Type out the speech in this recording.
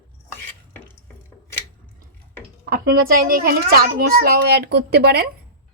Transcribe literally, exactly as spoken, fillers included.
আপনারা চাইলে এখানে চাট মশলাও অ্যাড করতে পারেন।